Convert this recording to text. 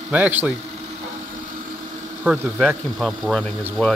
I actually heard the vacuum pump running is what